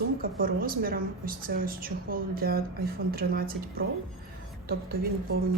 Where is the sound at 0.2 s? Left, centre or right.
Right.